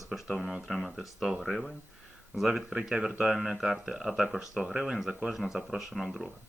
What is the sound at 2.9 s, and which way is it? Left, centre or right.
Speech, centre.